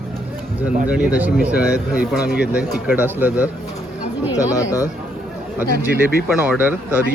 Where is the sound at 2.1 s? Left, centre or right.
Left.